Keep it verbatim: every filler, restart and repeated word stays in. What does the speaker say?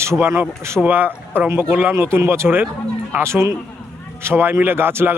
শুভান শুভারম্ভ করলাম নতুন বছরের। আসুন সবাই মিলে গাছ লাগা।